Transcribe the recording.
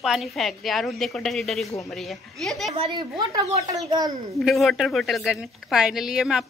पानी फेंक दिया और देखो डरी डरी घूम रही है। ये देख हमारी water bottle gun. Water bottle gun finally ये मैं।